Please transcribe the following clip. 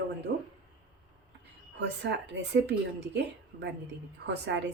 ಒಂದು ಹೊಸ ರೆಸಿಪಿಯೊಂದಿಗೆ ಬಂದಿದ್ದೀನಿ. ಹೊಸ.